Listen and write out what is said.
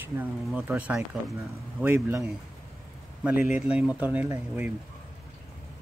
Ng motorcycle na Wave lang eh. Maliliit lang yung motor nila eh, Wave.